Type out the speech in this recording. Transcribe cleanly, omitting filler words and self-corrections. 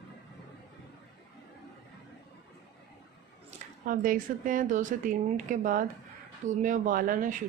आप देख सकते हैं 2 से 3 मिनट के बाद दूध में उबाल आना शुरू।